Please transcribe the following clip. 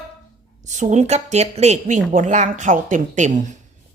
0 กับ 7 เลขวิ่งบนล่างเข้าเต็มเต็มๆ